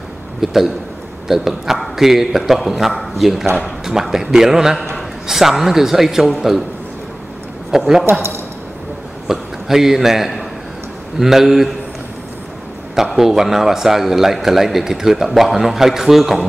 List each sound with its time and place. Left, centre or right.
0.4 s a man's voice: centre
7.7 s a man's voice: centre
8.1 s speech: right
9.3 s a man's voice: centre
12.9 s a man's voice: centre